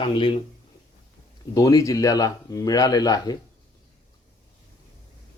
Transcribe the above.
सांगली दोन्ही जिल्ह्याला मिळालेलं आहे.